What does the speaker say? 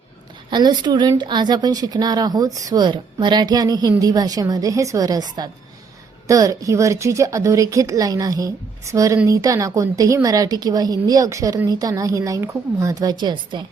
Hello student, आज आपण शिकणार आहोत स्वर. मराठी आणि हिंदी भाषेमध्ये हे स्वर असतात. तर ही वरची जी अधोरेखित लाईन आहे, स्वर लिहिताना, कोणतेही मराठी किंवा हिंदी अक्षर लिहिताना ही लाईन खूप महत्त्वाची असते.